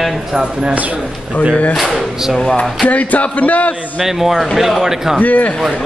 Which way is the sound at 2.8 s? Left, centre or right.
Left.